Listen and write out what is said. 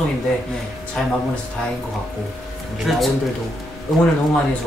인데 잘 마무리해서 다행인 것 같고 우리 라온들도 응원을 너무 많이 해줘.